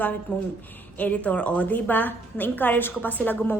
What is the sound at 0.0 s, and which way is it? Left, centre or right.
A woman's voice, left.